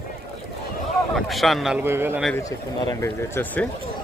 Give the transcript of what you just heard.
1,40,000 అనేది చెప్తున్నారండి ఇది వచ్చేసి.